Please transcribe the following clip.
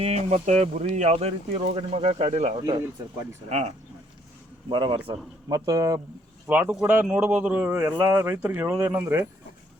ಮತ್ತು ಬುರಿ ಯಾವುದೇ ರೀತಿ ರೋಗ ನಿಮಗೆ ಕಾಡಿಲ್ಲ ಒಟ್ಟು? ಇಲ್ಲ ಸರ್, ಕೊಡ್ಲಿ ಸರ್. ಹಾಂ, ಬರಬರ ಸರ್. ಮತ್ತು ಪ್ಲಾಟು ಕೂಡ ನೋಡ್ಬೋದು. ಎಲ್ಲ ರೈತರಿಗೆ ಹೇಳೋದೇನಂದ್ರೆ.